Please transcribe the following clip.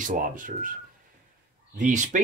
Lobsters. The Space